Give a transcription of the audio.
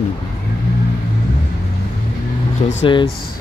Entonces,